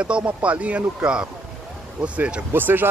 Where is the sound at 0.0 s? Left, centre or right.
Centre.